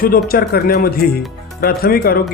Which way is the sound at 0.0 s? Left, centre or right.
Left.